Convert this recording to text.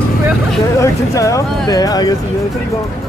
네, 진짜요? 네, 알겠습니다. 그리고.